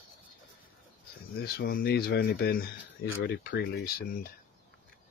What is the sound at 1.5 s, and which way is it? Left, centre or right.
Speech, left.